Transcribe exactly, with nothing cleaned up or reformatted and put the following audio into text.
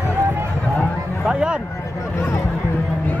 Pak Yan.